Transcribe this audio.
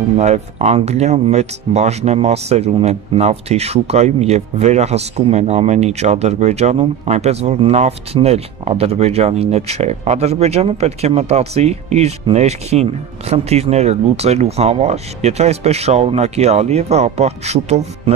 նաև Անգլիան մեծ բաժնեմասեր ունեն նավթի շուկայում եւ վերահսկում են ամեն ինչ Ադրբեջանում, այնպես որ նավթն էլ Ադրբեջանինը չէ։ Ադրբեջանը պետք է մտածի իր ներքին խնդիրները լուծելու համար, եթե այսպես շարունակի Ալիևը, ապա շուտով